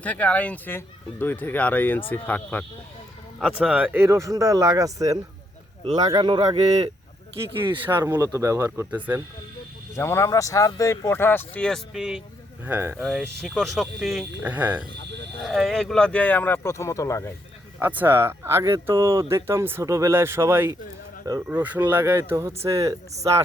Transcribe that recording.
থেকে 2.5 ইঞ্চি। 2 থেকে 2.5 ইঞ্চি ফাঁক ফাঁক। আচ্ছা, এই রসুনটা লাগাচ্ছেন, লাগানোর আগে কি কি সার মূলত ব্যবহার করতেছেন? যেমন আমরা সার দেই পটাশ, টিএসপি, শিকড় শক্তি, এগুলা দিয়ে আমরা প্রথমত লাগাই। আচ্ছা, আগে তো দেখতাম ছোটবেলায় সবাই রসুন লাগাই তো হচ্ছে চা।